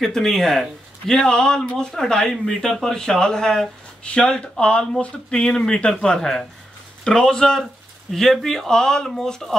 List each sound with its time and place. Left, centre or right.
0.0 s speech: centre